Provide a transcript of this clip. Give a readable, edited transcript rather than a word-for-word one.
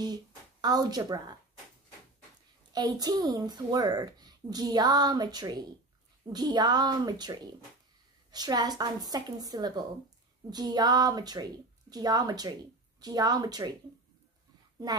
Algebra. 18th word, geometry. Geometry. Stress on second syllable. Geometry, geometry, geometry.